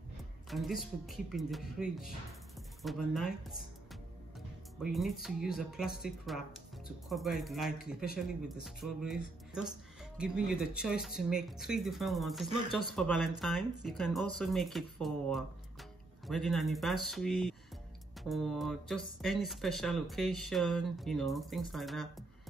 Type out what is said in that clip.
And this will keep in the fridge overnight, but you need to use a plastic wrap to cover it lightly, especially with the strawberries. Just giving you the choice to make three different ones. It's not just for Valentine's. You can also make it for wedding anniversary or just any special occasion, you know, things like that.